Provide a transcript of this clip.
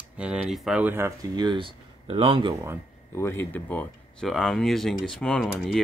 And then if I would have to use the longer one, it would hit the board. So I'm using the small one here.